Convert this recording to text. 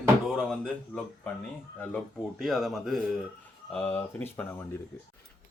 இந்த டோரை வந்து லொக் பண்ணி லொக் பூட்டி அதை வந்து ஃபினிஷ் பண்ண வேண்டியிருக்கு.